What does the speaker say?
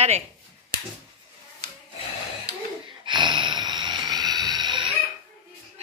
Ready.